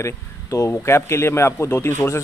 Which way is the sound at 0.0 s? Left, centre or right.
Left.